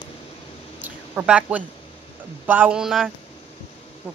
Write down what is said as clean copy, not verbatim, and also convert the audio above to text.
We're back with Baona.